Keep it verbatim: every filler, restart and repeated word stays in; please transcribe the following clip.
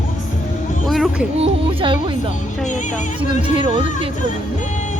오, 이렇게. 오, 잘 보인다. 잘 됐다. 지금 제일 어둡게 했거든요.